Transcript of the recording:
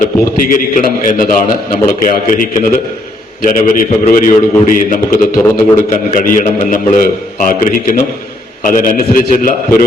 പൂർത്തീകരിക്കണം എന്നതാണ് നമ്മളൊക്കെ ആഗ്രഹിക്കുന്നത്. ജനുവരി ഫെബ്രുവരിയോടുകൂടി നമുക്കത് തുറന്നു കൊടുക്കാൻ കഴിയണം എന്ന് നമ്മൾ ആഗ്രഹിക്കുന്നു. അതിനനുസരിച്ചുള്ള.